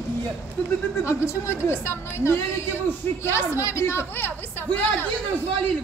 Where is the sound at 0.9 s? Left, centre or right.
Left.